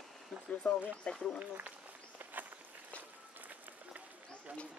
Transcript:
នោះសវាសាច់ជ្រូកនោះ។